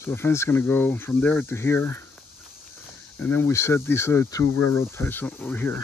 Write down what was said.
So the fence is going to go from there to here. And then we set these other two railroad ties over here.